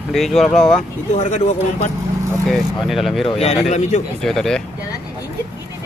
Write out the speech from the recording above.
Dijual berapa, Bang? Itu harga 2,4. Oke, oh, ini dalam biru. yang tadi Ya, ini dalam hijau. Hijau tadi ya.